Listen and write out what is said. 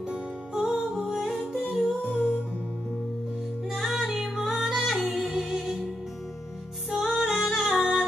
覚えてる。何もない空。